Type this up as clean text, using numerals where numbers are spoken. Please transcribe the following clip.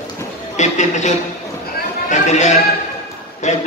15 to shoot. Santillan. 12.